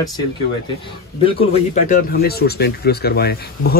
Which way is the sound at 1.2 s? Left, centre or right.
Left.